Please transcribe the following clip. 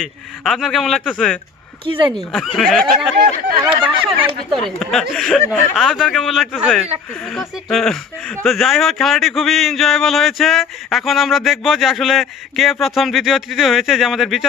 আপনার কেমন লাগতেছে? কি জানি, আমার বাসা নাই ভিতরে। আপনার কেমন লাগতেছে? তো যাই হোক, খেলাটি খুবই এনজয়েবল হয়েছে। এখন আমরা দেখব যে আসলে কে প্রথম, দ্বিতীয়, তৃতীয় হয়েছে, যে আমাদের বিচার।